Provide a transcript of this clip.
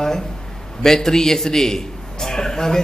Battery yesterday. My.